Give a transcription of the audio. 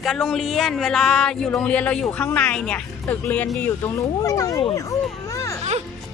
การโรงเรียนเวลาอยู่โรงเรียนเราอยู่ข้างในเนี่ย ตึกเรียนจะอยู่ตรงนู้น อุ้มอ่ะ